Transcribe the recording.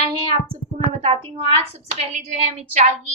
है आप सबको मैं बताती हूँ। आज सबसे पहले जो है हमें चाहिए।